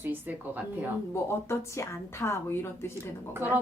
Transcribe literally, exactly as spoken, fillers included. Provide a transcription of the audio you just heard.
수 있을 것 같아요. 음, 뭐 어떻지 않다 뭐 이런 뜻이 되는 건가요?